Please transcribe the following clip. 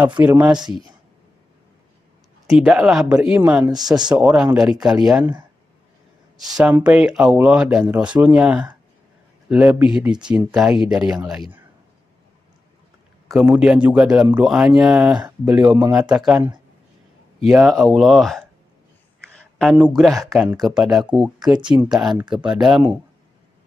Afirmasi, tidaklah beriman seseorang dari kalian sampai Allah dan Rasulnya lebih dicintai dari yang lain. Kemudian juga dalam doanya beliau mengatakan, Ya Allah, anugerahkan kepadaku kecintaan kepadamu.